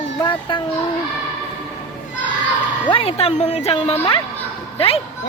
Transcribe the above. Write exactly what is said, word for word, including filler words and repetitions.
Batang. Why tambong ijang mama? Day?